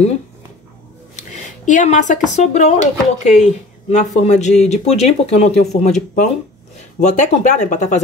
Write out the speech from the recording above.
E a massa que sobrou, eu coloquei na forma de pudim, porque eu não tenho forma de pão. Vou até comprar, né, pra tá fazendo.